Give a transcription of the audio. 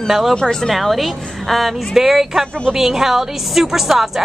Mellow personality. He's very comfortable being held. He's super soft. So